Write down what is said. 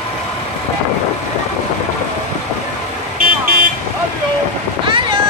Hallo.